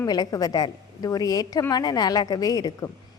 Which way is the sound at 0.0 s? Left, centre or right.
Centre.